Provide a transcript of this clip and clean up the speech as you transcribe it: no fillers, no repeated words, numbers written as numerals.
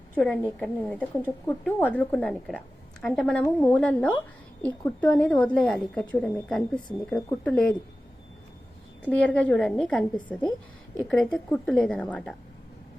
చూడండి, ఇక్కడ నేనైతే కొంచెం కుట్టు వదులుకున్నాను ఇక్కడ. అంటే మనము మూలల్లో ఈ కుట్టు అనేది వదిలేయాలి. ఇక్కడ చూడండి, మీకు కనిపిస్తుంది, ఇక్కడ కుట్టు లేదు, క్లియర్గా చూడండి కనిపిస్తుంది. ఇక్కడైతే కుట్టు లేదనమాట.